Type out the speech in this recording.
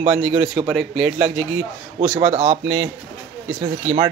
बन जाएगी और इसके ऊपर एक प्लेट लग जाएगी। उसके बाद आपने इसमें से कीमा।